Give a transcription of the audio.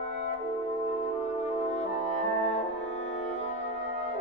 (no speech)